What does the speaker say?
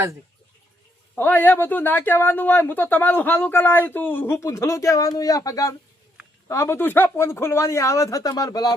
હવે એ બધું ના કહેવાનું હોય. હું તો તમારું હાલું કરાયું તું, હું પૂંછલું કહેવાનું યાર હગાન. આ બધું છે પોન ખોલવાની આવે છે તમારે ભલા.